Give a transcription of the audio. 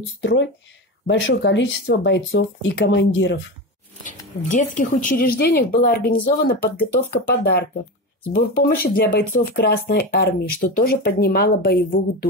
Строй большое количество бойцов и командиров. В детских учреждениях была организована подготовка подарков, сбор помощи для бойцов Красной Армии, что тоже поднимало боевой дух.